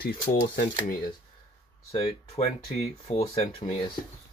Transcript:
24 centimeters. So 24 centimeters.